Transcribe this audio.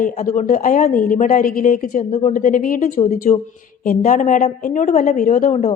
അതുകൊണ്ട് അയാൾ നീലിമയുടെ അരികിലേക്ക് ചെന്നുകൊണ്ട് തന്നെ വീണ്ടും ചോദിച്ചു, എന്താണ് മാഡം, എന്നോട് വല്ല വിരോധമുണ്ടോ?